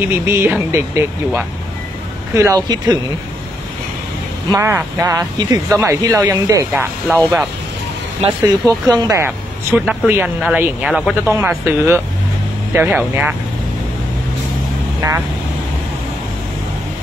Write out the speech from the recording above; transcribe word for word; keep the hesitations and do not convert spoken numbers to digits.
บีบี้ยังเด็กๆอยู่อะ คือเราคิดถึง มากนะคะคิดถึงสมัยที่เรายังเด็กอะเราแบบ มาซื้อพวกเครื่องแบบชุดนักเรียนอะไรอย่างเงี้ยเราก็จะต้องมาซื้อ แถวๆเนี้ย นะ